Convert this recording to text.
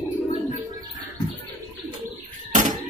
(no speech)